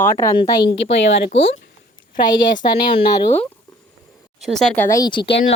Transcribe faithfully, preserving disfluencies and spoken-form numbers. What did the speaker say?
Water అంతా ఇంకిపోయే వరకు fry చేస్తూనే ఉన్నారు. చూసారు కదా, ఈ చికెన్లో.